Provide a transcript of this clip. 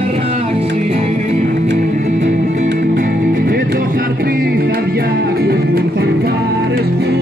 Και το χαρτί θα διακοσμούν φανφάρες.